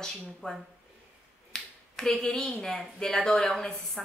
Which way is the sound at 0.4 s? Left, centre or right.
Centre.